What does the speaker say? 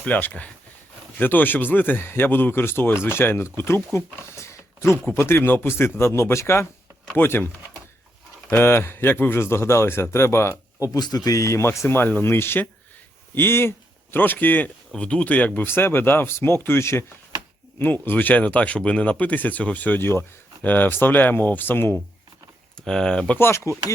Пляшка. Для того, щоб злити, я буду використовувати звичайну таку трубку. Трубку потрібно опустити на дно бачка. Потім, як ви вже здогадалися, треба опустити її максимально нижче і трошки вдути якби в себе, да, всмоктуючи. Ну, звичайно, так, щоб не напитися цього всього діла. Вставляємо в саму баклажку і.